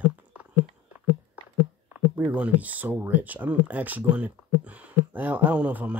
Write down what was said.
We are going to be so rich. I'm actually going to... I don't know if I'm